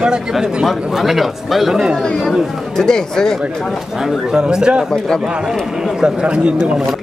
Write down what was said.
ಸುದೇ ಸುದೇ.